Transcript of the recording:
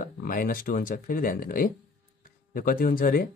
Minus 2 हुन्छ। फेरि ध्यान दिनु है, यो कति हुन्छ अरे?